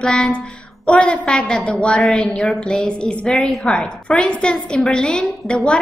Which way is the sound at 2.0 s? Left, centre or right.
Centre.